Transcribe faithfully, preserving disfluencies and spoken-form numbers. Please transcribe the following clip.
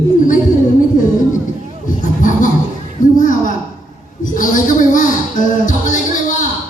ไม่ถือไม่ถือ ว่าว่า ไม่ว่าว่ะ อะไรก็ไม่ว่า เออ จับอะไรก็ไม่ว่า